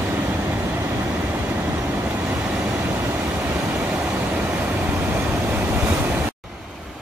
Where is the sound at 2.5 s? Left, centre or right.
Centre; by 6.1 s right.